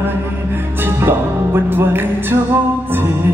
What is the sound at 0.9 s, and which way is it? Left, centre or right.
Music, right.